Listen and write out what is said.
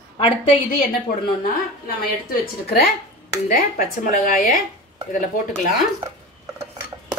அடுத்த இது என்ன போடணும்னா, நம்ம எடுத்து வச்சிருக்கிற இந்த பச்சை மிளகாயை இதில் போட்டுக்கலாம்.